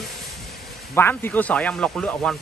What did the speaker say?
Ván thì cơ sở em lọc lựa hoàn.